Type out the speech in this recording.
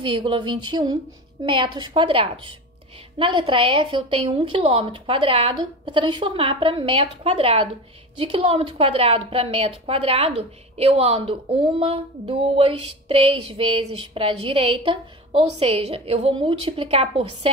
1,21 metros quadrados. Na letra F, eu tenho 1 quilômetro quadrado para transformar para metro quadrado. De quilômetro quadrado para metro quadrado, eu ando uma, duas, três vezes para a direita, ou seja, eu vou multiplicar por 100.